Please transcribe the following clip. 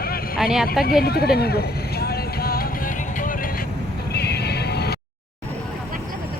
आणि आता गेली तिकडे निघून.